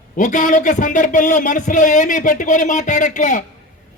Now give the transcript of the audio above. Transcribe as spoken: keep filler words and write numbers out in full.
ఒకానొక సందర్భంలో మనసులో ఏమీ పెట్టుకొని మాట్లాడట్లా.